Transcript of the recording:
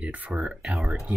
For our